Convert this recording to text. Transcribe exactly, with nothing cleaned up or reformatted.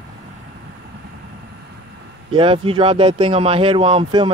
Yeah, if you drop that thing on my head while I'm filming,